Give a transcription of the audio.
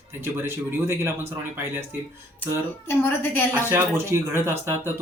त्यांचे बरेचसे व्हिडिओ देखील आपण सर्वांनी पाहिले असतील. तर ते मरत द्यायला अशा गोष्टी घडत असतात. तर.